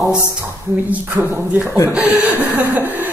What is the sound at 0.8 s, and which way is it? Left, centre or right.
Speech, right.